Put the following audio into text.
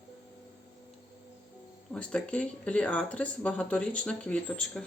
Ось такий ліатрис, багаторічна квіточка.